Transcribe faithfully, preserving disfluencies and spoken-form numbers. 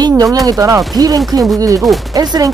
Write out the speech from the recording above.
개인 역량에 따라 B랭크의 무기들도 S랭크.